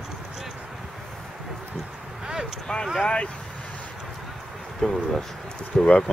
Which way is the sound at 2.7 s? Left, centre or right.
Left.